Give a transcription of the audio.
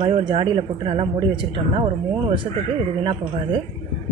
மாதிரி ஒரு ஜாடியில் போட்டு நல்லா மூடி வச்சுக்கிட்டோம்னா ஒரு 3 வருஷத்துக்கு இது வீணாக போகாது.